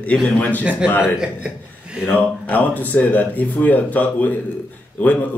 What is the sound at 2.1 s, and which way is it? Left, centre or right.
A man's voice, left.